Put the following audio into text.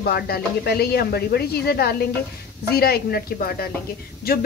बाद डालेंगे। पहले ये हम बड़ी बड़ी चीज़ें डाल लेंगे, ज़ीरा 1 मिनट के बाद डालेंगे। जो।